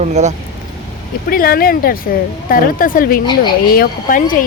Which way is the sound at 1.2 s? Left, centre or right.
Left.